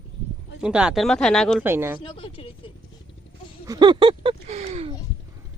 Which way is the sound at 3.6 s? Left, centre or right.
Centre.